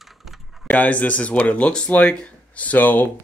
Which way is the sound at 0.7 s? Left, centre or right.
Centre.